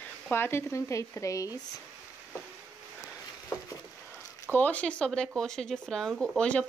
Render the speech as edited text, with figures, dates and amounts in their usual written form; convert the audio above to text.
4,33. Coxa e sobrecoxa de frango. Hoje eu